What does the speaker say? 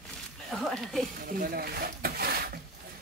No lo puede levantar.